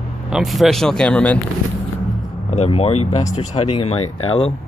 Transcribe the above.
I'm a professional cameraman. Are there more you bastards hiding in my aloe?